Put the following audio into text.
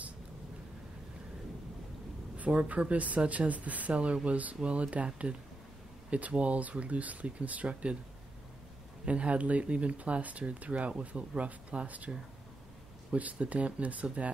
For a purpose such as the cellar was well adapted. Its walls were loosely constructed, and had lately been plastered throughout with a rough plaster, which the dampness of the